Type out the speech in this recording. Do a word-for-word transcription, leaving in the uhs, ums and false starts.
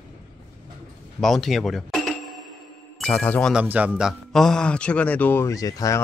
Mounting 해버려. 자, 다정한 남자입니다. 아, 최근에도 이제 다양한